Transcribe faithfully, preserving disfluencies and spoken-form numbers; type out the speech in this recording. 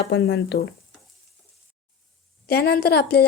आपण म्हणतो. त्यानंतर आपल्याला.